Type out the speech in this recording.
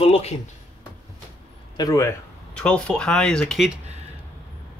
Looking everywhere. 12 foot high as a kid.